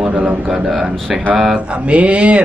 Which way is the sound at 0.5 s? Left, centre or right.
Centre.